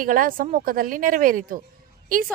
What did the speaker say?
ಸಮ್ಮುಖದಲ್ಲಿ ನೆರವೇರಿತು. ಈ.